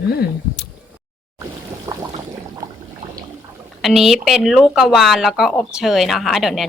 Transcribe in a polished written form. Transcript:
อันนี้เป็นลูกกระวานแล้วก็อบเชยนะคะ เดี๋ยวแนน